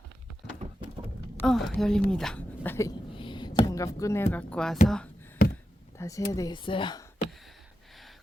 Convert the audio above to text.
열립니다. 장갑 꺼내 갖고 와서 다시 해야 되겠어요.